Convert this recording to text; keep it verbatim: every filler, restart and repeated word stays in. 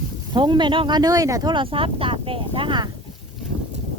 ทงแม่น้องอาเนยน่ะโทรศัพท์ตากแดดนะค่ะ.